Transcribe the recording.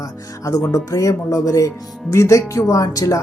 അതുകൊണ്ട് പ്രിയമുള്ളവരെ, വിതയ്ക്കുവാൻ ചില